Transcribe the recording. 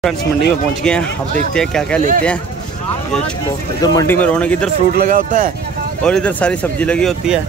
Friends मंडी में पहुंच गए हैं, अब देखते हैं क्या क्या लेते हैं। ये चुको इधर मंडी में रौनक, इधर फ्रूट लगा होता है और इधर सारी सब्जी लगी होती है।